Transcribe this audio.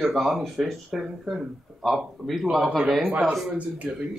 Gar nicht feststellen können. Wie du auch erwähnt hast. Abweichungen sind gering.